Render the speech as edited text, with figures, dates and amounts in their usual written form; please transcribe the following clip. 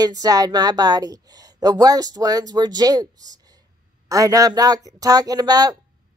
Inside my body. The worst ones were Jews. And I'm not talking about